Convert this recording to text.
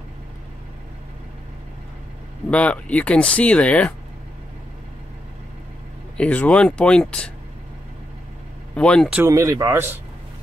But you can see there is 1.12 millibars.